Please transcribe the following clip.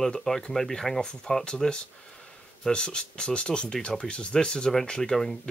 that I can maybe hang off of parts of this. There's still some detail pieces. This is eventually going.